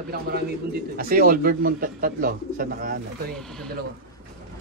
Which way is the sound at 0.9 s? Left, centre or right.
Right.